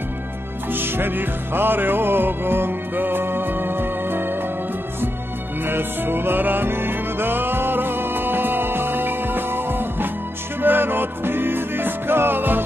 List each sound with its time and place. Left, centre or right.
0.7 s music: right
5.7 s music: right